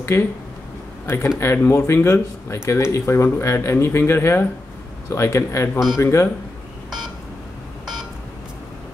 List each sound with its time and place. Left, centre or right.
0.1 s speech: left